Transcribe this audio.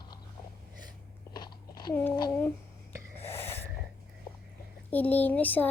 Elini.